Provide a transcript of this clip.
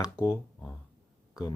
그.